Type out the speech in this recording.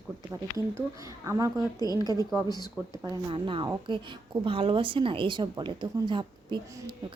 করতে পারে, কিন্তু আমার কথাতে ইনকাদিকে অবিশ্বাস করতে পারে না, না ওকে খুব ভালোবাসে না, এইসব বলে। তখন ঝাঁপি।